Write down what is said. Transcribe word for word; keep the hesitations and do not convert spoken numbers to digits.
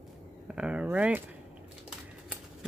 All right.